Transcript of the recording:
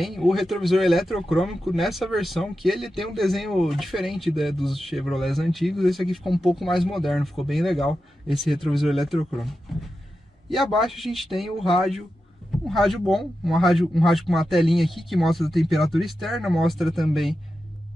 O retrovisor eletrocrômico nessa versão, que ele tem um desenho diferente, né, dos Chevrolets antigos. Esse aqui ficou um pouco mais moderno, ficou bem legal esse retrovisor eletrocrômico. E abaixo a gente tem o rádio, um rádio bom, um rádio com uma telinha aqui que mostra a temperatura externa, mostra também